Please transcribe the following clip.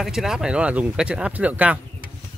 Cái chiết áp này nó là dùng các chiết áp chất lượng cao.